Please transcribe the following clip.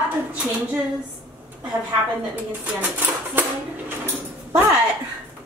Changes have happened that we can see on the outside, but